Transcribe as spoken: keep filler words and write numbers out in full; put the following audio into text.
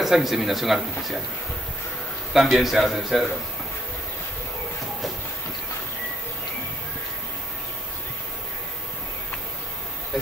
Esa inseminación artificial. También se hace en cerdas.